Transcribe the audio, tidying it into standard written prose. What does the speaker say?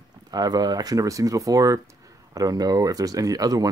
I've actually never seen this before. I don't know if there's any other one.